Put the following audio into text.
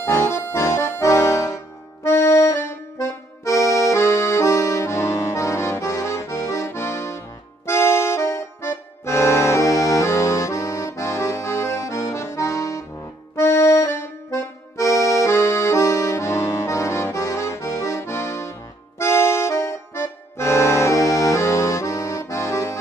(no speech)